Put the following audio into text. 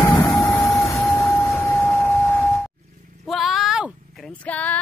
Wow, keren sekali.